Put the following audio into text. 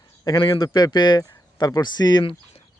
এখানে কিন্তু পেঁপে, তারপর সিম।